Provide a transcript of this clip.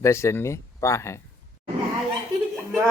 દર્શનની પાસે.